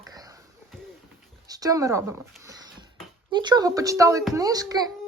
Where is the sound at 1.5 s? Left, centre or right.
Centre.